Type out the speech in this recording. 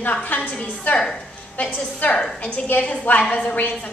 Not come to be served, but to serve and to give his life as a ransom.